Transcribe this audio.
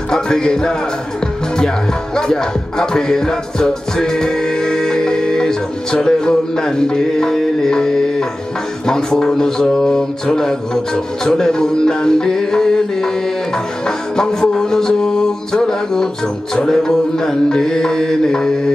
Ngabhekela, yeah, ngabhekela tsotsi, zongithole kumnandini. Mangifuna uzongithola kuphi, uzongithole kumnandini. Mangifuna uzongithola kuphi, uzongithole kumnandini.